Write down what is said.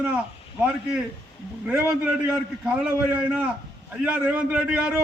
వారికి రేవంత్ రెడ్డి గారికి కలలు పోయి అయినా అయ్యా రేవంత్ రెడ్డి గారు.